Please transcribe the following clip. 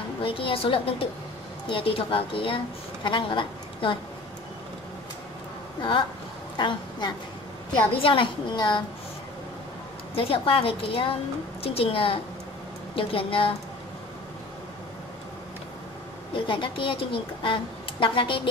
Với cái số lượng tương tự thì tùy thuộc vào cái khả năng của các bạn. Rồi đó, tăng giảm. Thì ở video này mình giới thiệu qua về cái chương trình điều khiển các cái chương trình đọc ra cái.